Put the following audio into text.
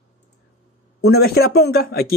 Una vez que la ponga, aquí